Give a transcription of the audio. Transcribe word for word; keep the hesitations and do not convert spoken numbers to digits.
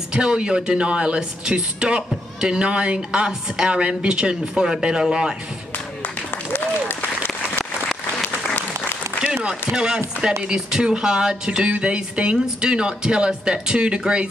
Tell your denialists to stop denying us our ambition for a better life. Do not tell us that it is too hard to do these things. Do not tell us that two degrees